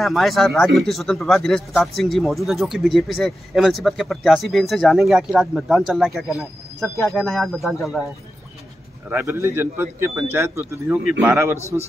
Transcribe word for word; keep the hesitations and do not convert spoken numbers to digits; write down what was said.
हमारे साथ राज्य मंत्री स्वतंत्र प्रभार दिनेश प्रताप सिंह जी मौजूद हैं, जो कि बीजेपी से एमएलसी पद के प्रत्याशी भी। इनसे जानेंगे आखिर आज मतदान चल रहा है, क्या कहना है। सर, क्या कहना है, आज मतदान चल रहा है? रायबरेली जनपद के पंचायत प्रतिनिधियों की बारह वर्षों।